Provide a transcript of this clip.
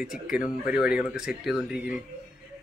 ചിക്കനും പരിപാടികളൊക്കെ സെറ്റ് ചെയ്തുകൊണ്ടിരിക്കുന്നു.